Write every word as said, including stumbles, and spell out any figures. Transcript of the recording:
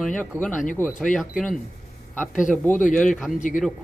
그건 아니고 저희 학교는 앞에서 모두 열 감지기로.